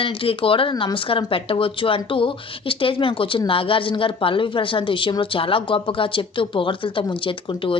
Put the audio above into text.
కూడా నమస్కారం పెట్టవచ్చు అంటూ ఈ స్టేజ్ మీదకి వచ్చిన నాగార్జున గారు పల్లవి ప్రశాంత్ విషయంలో చాలా గొప్పగా చెప్తూ పొగడ్తలతో ముంచెత్తుకుంటూ.